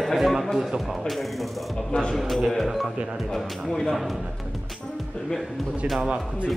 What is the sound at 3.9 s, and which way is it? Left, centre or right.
Speech, centre.